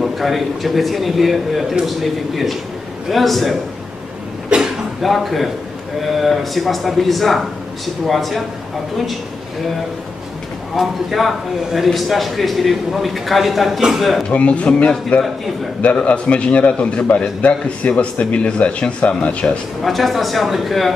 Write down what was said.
Care cetățenii trebuie să le efectueze. Însă, dacă se va stabiliza situația, atunci am putea înregistra și creștere economică calitativă. Vă mulțumesc, dar ați mai generat o întrebare. Dacă se va stabiliza, ce înseamnă aceasta? Aceasta înseamnă că